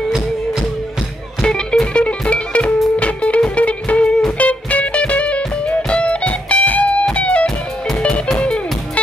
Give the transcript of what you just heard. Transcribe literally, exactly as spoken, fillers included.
(no speech)